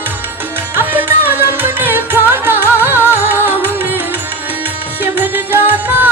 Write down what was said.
अपना रब ने खाना হলে সে ভেদ জানা।